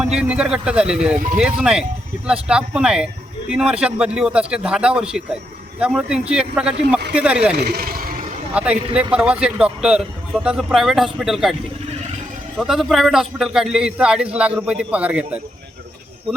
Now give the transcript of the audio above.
म्हणजे निगरगट्ट झालेली आहे. हेच नाही, इथला स्टाफ पण आहे, 3 वर्षात बदली होत असते, 10-10 वर्ष येत आहेत. त्यामुळे त्यांची एक प्रकारची मक्तेदारी झालेली. आता इथले परवाच एक डॉक्टर स्वतःचं प्रायव्हेट हॉस्पिटल काढले, स्वतःचं प्रायव्हेट हॉस्पिटल काढले. इथं 2.5 लाख रुपये ते पगार घेत आहेत. पुन्हा.